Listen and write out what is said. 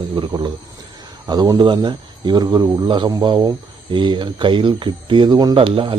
ഇവർക്കുള്ളത്. അതുകൊണ്ട് തന്നെ ഇവർക്കൊരു ഉള്ളഹംഭാവം ഈ കയ്യിൽ കിട്ടിയത് കൊണ്ടല്ല.